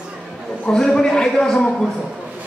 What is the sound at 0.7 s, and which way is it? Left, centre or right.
A man's voice, centre.